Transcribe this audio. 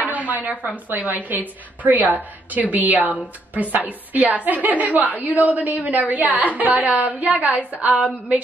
I know mine are from Slay by Kate's Priya, to be precise. Yes. Wow, you know the name and everything. Yeah. But yeah, guys, make